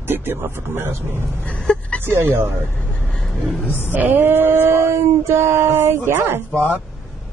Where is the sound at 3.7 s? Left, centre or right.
Left.